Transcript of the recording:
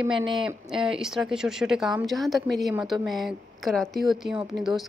मैंने इस तरह के छोटे छोटे काम जहाँ तक मेरी हिम्मत हो मैं कराती होती हूँ अपने दोस्त।